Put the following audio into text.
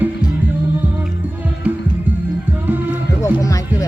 ระบบความหมายคือแบบ